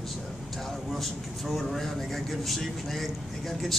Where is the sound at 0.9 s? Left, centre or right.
Centre.